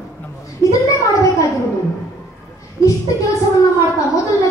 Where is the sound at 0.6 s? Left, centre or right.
Left.